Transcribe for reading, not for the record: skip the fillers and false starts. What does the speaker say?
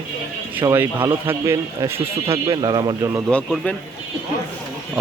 সবাই ভালো থাকবেন, সুস্থ থাকবেন আর আমার জন্য দোয়া করবেন।